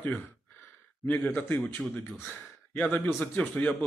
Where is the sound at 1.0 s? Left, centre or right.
Left.